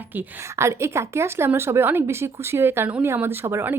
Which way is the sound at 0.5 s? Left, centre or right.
Right.